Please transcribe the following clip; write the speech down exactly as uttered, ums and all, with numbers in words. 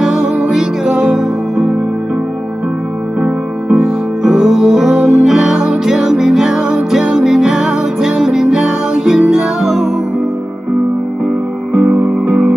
We go. Oh, now tell me now, tell me now, tell me now, you know.